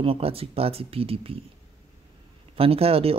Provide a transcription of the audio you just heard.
Democratic Party (PDP). Fani-Kayode.